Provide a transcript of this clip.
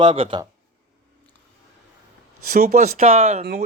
ಸ್ವಾಗತ. Super star.